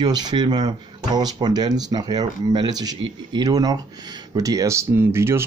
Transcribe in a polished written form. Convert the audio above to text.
Videos, Filme, Korrespondenz. Nachher meldet sich Edo noch, wird die ersten Videos.